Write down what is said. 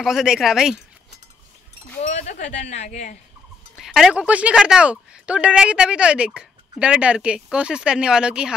कौन से देख रहा है भाई? वो तो खतरनाक है। अरे को कुछ नहीं करता हो, तू डरेगी तभी तो। देख डर डर के कोशिश करने वालों की।